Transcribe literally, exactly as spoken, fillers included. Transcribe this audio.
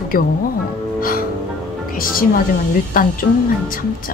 죽여. 괘씸하지만 일단 좀만 참자.